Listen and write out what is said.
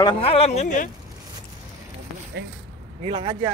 Halan-halan kan dia. Ngilang aja.